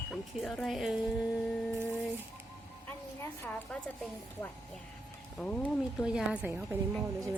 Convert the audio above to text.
มันคืออะไรเอ่ย อันนี้นะคะก็จะเป็นขวดยา โอ้มีตัวยาใส่เข้าไปในหม้อด้วยใช่ไหม